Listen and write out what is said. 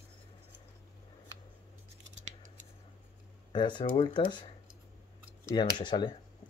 Le das tres vueltas y ya no se sale.